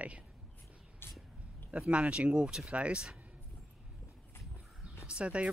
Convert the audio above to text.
Of managing water flows. So they